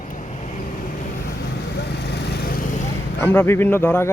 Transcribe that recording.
আমরা বিভিন্ন ধরা।